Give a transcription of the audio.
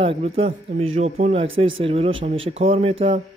البته همی ژاپن اکثر سروراش همیشه کار میته.